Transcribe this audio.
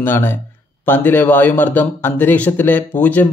നിന്നാണ്. പന്തിലെ വായുമർദ്ദം അന്തരീക്ഷത്തിലെ 0.